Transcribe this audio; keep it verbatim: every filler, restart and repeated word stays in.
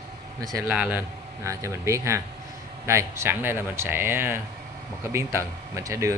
Nó sẽ la lên à, cho mình biết ha. Đây, sẵn đây là mình sẽ một cái biến tần, mình sẽ đưa.